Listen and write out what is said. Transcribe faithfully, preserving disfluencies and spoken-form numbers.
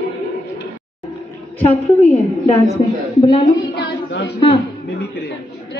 छात्र भी है डांस में, बुला लो। हाँ।